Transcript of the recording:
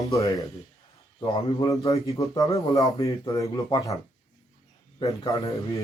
বন্ধ হয়ে গেছে। তো আমি বললাম তাহলে কী করতে হবে? বলে আপনি তাহলে এগুলো পাঠান, প্যান কার্ড।